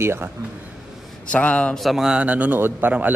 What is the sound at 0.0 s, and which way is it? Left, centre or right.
Speech, right.